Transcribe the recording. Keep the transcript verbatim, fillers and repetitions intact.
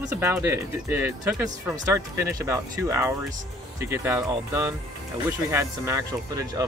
Was about it. It took us from start to finish about two hours to get that all done. I wish we had some actual footage of.